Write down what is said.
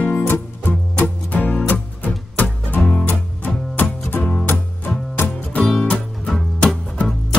(no speech)